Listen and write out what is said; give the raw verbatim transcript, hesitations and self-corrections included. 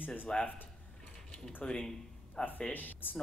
Left, including a fish.